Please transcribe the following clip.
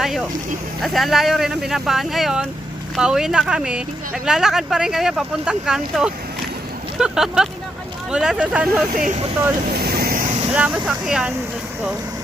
Layo. Kasi ang layo rin ang binabaan ngayon. Pauwi na kami. Naglalakad pa rin kami papuntang kanto. Mula sa San Jose, Putol. Wala masakyan, Diyos ko.